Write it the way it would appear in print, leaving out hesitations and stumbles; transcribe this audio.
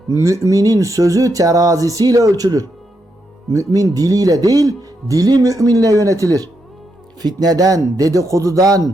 Müminin sözü terazisiyle ölçülür. Mümin diliyle değil, dili müminle yönetilir. Fitneden, dedikodudan,